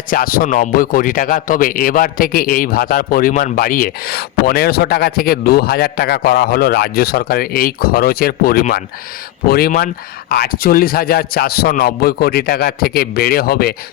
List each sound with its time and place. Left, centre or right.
0.1 s speech: left